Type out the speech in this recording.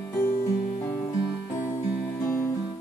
(no speech)